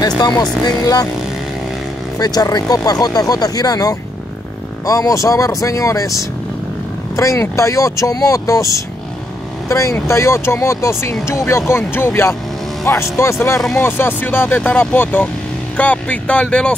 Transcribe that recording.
Estamos en la fecha Recopa JJ Girano. Vamos a ver, señores. 38 motos. 38 motos sin lluvia o con lluvia. Esto es la hermosa ciudad de Tarapoto, capital de los